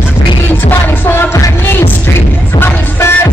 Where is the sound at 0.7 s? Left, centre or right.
Left.